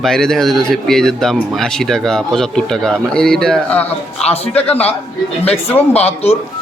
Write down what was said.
বাইরে দেখা যাচ্ছে পেঁয়াজের দাম 80 টাকা, 75 টাকা, মানে এটা 80 টাকা না, ম্যাক্সিমাম 72।